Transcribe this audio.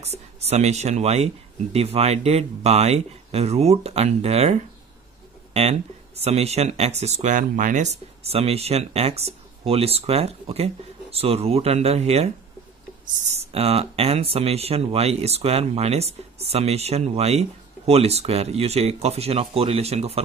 Summation y divided by root under n summation x square minus summation x whole square. Okay, so root under here n summation y square minus summation y whole square. यो चाहिँ coefficient of correlation को।